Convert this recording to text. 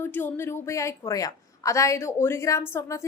1 രൂപയായി കുറയാം. അതായത് 1 ഗ്രാം സ്വർണത്തിന്.